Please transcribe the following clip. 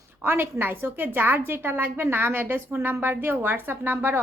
অনেক নাইস। ওকে, যার যেটা লাগবে নাম, address, phone number দিয়ে হোয়াটসঅ্যাপ নাম্বার।